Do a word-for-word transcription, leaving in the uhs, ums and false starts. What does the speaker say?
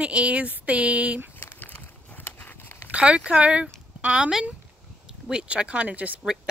Is the Cocoa Almond, which I kind of just ripped.